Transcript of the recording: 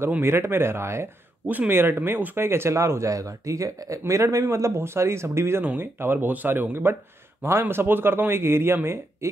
अगर वो मेरठ में रह रहा है, उस मेरठ में उसका एक HLR हो जाएगा, ठीक है। मेरठ में भी मतलब बहुत सारी सब डिवीज़न होंगे, टावर बहुत सारे होंगे, बट वहाँ मैं सपोज करता हूँ एक एरिया में एक।